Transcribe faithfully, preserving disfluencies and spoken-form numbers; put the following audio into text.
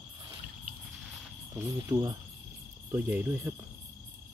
ตรงนี้มีตัว ตัวใหญ่ด้วยครับ